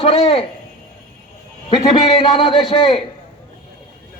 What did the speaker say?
বছরে পৃথিবীর নানা দেশে।